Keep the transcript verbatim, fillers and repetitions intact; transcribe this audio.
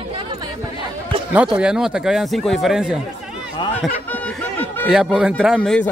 No, todavía no, hasta que vayan cinco diferencias. Ya puedo entrar, me dice.